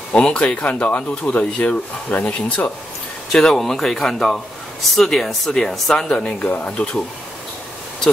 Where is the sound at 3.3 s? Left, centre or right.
Centre.